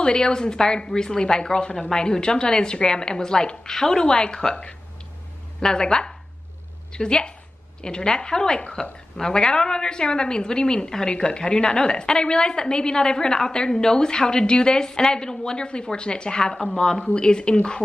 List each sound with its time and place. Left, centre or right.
0.0 s a woman's voice: left
11.1 s a woman's voice: left